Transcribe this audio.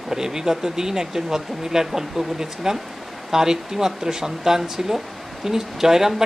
করে। বিগত দিন একজন ভদ্রমহিলার গল্প বলেছিলাম, তার একটি মাত্র সন্তান ছিল, তিনি জয়রামবাটি।